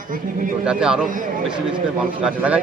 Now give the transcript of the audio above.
তো যাতে আরও বেশি বেশি করে মানুষ গাছ লাগায়।